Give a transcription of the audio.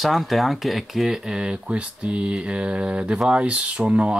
Interessante anche è che questi device sono